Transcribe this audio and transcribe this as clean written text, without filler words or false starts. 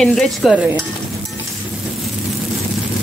Enrich कर रहे हैं।